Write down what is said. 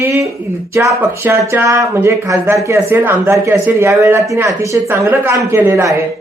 च्या पक्षाच्या म्हणजे खासदारकी असेल, आमदारकी असेल, यावेळेला तिने अतिशय चांगलं काम केलेलं आहे.